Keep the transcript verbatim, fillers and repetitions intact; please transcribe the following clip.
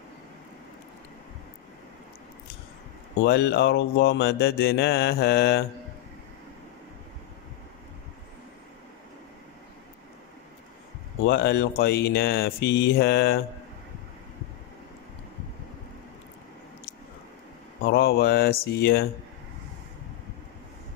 والأرض مددناها. وألقينا فيها. رواسي.